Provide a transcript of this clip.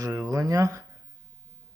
Живлення.